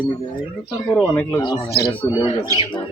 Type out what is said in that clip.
তারপরে অনেক লোকজন ছেড়ে চলেও গেছে।